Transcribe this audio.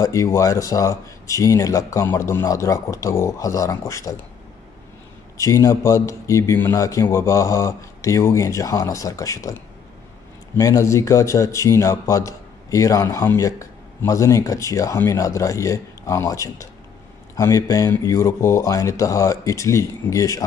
A virus ءَ چین ءِ لکاں مردم نادراہ کرتگ ءُ ہزاراں کشتگ۔ چین ءَ پد اے بیمناکیں وبا ءَ تیوگیں جہان ءَ سر کشتگ۔ مئے نزیک ءَ چہ چین ءَ پد ایران ہم یک مزنیں کچے ءَ ہمے نادراہی ءِ آماچ انت۔ ہمے پیم یورپ ءُ آیانی تہا اٹلی گیش۔